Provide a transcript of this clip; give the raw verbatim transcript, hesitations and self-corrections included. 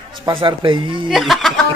Pasar bayi.